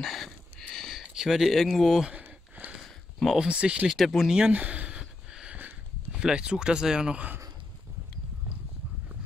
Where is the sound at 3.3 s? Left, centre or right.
Right.